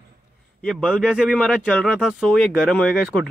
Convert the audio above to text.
ये बल्ब जैसे अभी हमारा चल रहा था सो ये गर्म होएगा, इसको।